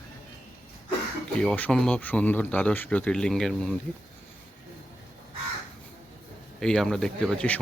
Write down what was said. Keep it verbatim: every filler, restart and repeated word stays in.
কি অসম্ভব সুন্দর দ্বাদশ জ্যোতির্লিঙ্গের মন্দির। এই আমরা দেখতে পাচ্ছি।